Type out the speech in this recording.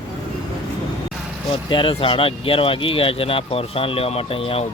તો અત્યારે 11:30 વાગી ગયા છે અને આ ફરસાણ લેવા માટે અહીંયા.